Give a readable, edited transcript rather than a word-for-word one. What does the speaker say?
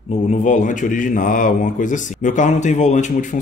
No volante original, uma coisa assim. Meu carro não tem volante multifuncional.